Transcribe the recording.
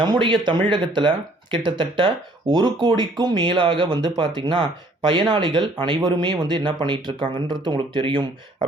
நம்முடைய தமிழகத்தில் கிட்டத்தட்ட 1 கோடிக்கும் மேலாக வந்து பார்த்திங்கன்னா பயனாளிகள் அனைவருமே வந்து என்ன பண்ணிட்டு இருக்காங்கன்றது உங்களுக்கு தெரியும்.